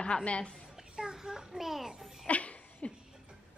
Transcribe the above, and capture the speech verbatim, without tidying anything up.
A hot mess. It's a hot mess.